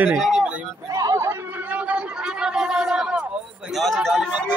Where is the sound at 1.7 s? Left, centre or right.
Right.